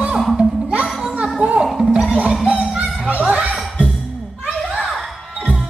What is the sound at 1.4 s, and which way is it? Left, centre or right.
Music, right.